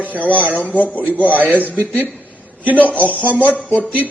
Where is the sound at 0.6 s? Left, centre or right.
Left.